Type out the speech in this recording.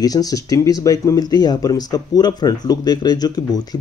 System भी इस bike में मिलती है। यहाँ पर हम इसका पूरा फ्रंट लुक देख रहे हैं जो कि बहुत ही।